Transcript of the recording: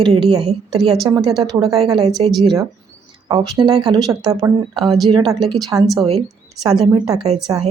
Ready आहे. तर याच्यामध्ये आता थोडं काय घालायचं आहे, जिरं. ऑप्शनल आहे, घालू शकता, पण जिरं टाकलं की छान चव येईल. साधं मीठ टाकायचं आहे.